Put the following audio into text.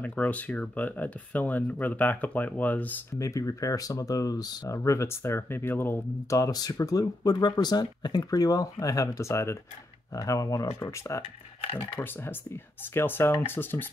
Kind of gross here, but I had to fill in where the backup light was, maybe repair some of those rivets there. Maybe a little dot of super glue would represent, I think, pretty well. I haven't decided how I want to approach that. Then of course it has the scale sound system.